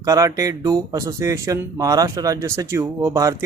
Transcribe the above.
Karate do association Maharashtra राज्य सचिव व भारतीय.